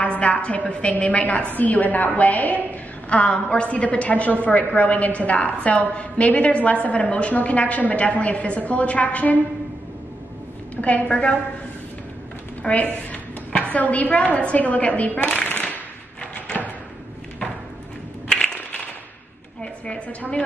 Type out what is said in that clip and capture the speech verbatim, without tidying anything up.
As that type of thing. They might not see you in that way, um, or see the potential for it growing into that. So maybe there's less of an emotional connection, but definitely a physical attraction. Okay, Virgo? All right. So Libra, let's take a look at Libra. All right, Spirit, so tell me